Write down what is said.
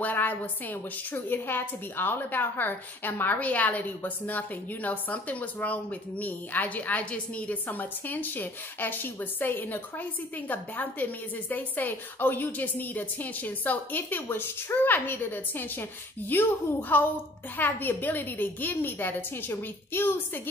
What I was saying was true. It had to be all about her, and my reality was nothing. You know, something was wrong with me. I just needed some attention, as she would say. And the crazy thing about them is they say, oh, you just need attention. So if it was true I needed attention, you who have the ability to give me that attention refuse to give.